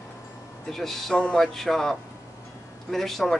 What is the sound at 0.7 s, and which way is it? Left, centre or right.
Speech, centre.